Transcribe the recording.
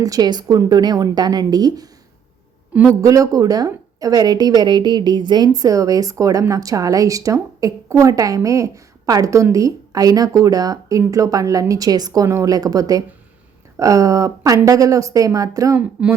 చేసుకుంటూనే ఉంటానండి. ముగ్గులో కూడా variety variety designs వేసుకోవడం నాకు చాలా ఇష్టం. ఎక్కువ టైమే పడుతుంది, అయినా కూడా ఇంట్లో పనులన్నీ చేసుకోను, లేకపోతే పండగలు వస్తే మాత్రం.